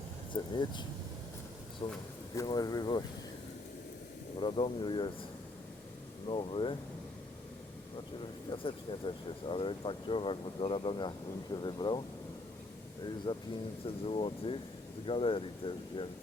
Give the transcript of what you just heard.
Chce mieć, są dwie możliwości. W Radomiu jest nowy, znaczy w Piasecznie też jest, ale tak czy owak, bo do Radomia bym się wybrał. Za 500 zł, z galerii też wzięty.